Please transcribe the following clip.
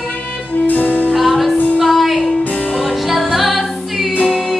Out of spite or jealousy.